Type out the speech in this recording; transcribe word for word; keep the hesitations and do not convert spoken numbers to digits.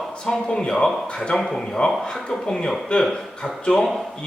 성폭력, 가정폭력, 학교폭력 등 각종 이